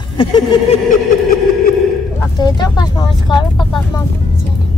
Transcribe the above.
Waktu itu pas mau sekolah papa mama masih ada.